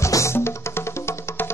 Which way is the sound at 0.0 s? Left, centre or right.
Left.